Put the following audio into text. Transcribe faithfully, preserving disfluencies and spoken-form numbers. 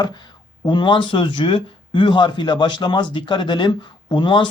Unvan sözcüğü Ü harfiyle başlamaz. Dikkat edelim. Unvan